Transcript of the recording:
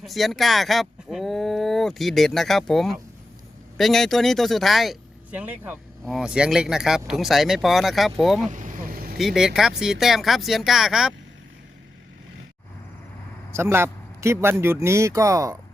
เซียนกล้าครับ โอ้ทีเด็ดนะครับผม เป็นไงตัวนี้ตัวสุดท้าย เสียงเล็กครับ อ๋อเสียงเล็กนะครับ ถุงใสไม่พอนะครับผม ทีเด็ดครับสี่แต้มครับเซียนกล้าครับสำหรับทริปวันหยุดนี้ก็